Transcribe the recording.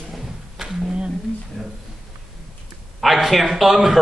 Amen. I can't unhurt.